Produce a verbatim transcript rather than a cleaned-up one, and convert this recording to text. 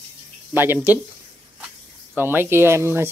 ba trăm chín mươi. Còn mấy kia em.